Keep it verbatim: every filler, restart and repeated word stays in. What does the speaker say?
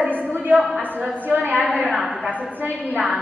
Di studio Associazione Arma Aeronautica, sezione di Milano.